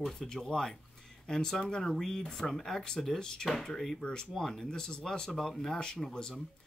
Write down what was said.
4th of July. And so I'm going to read from Exodus chapter 8, verse 1. And this is less about nationalism.